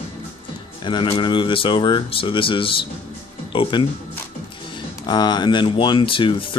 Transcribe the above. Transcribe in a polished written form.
And then I'm going to move this over, so this is open. And then 1, 2, 3.